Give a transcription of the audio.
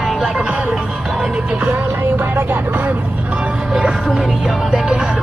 Like a melody. And if your girl ain't right, I got the remedy. There's too many of them that can handle.